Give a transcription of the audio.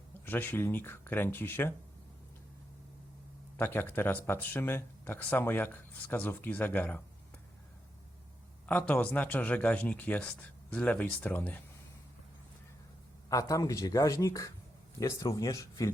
że silnik kręci się. Tak jak teraz patrzymy, tak samo jak wskazówki zegara. A to oznacza, że gaźnik jest z lewej strony. A tam, gdzie gaźnik, jest również filtr.